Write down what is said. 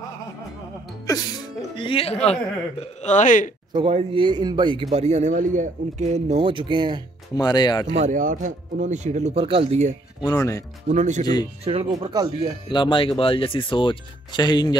ये आए। तो गाइस ये इन भाई की बारी आने वाली है, उनके 9 हो चुके हैं, हमारे 8 हैं। हमारे 8 हैं। उन्होंने शटल ऊपर कर दी है, उन्होंने शटल को ऊपर कर दिया है। अल्लामा इकबाल जैसी सोच, शाहीन।